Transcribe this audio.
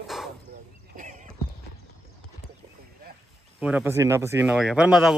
पूरा पसीना पसीना हो गया, पर मजा।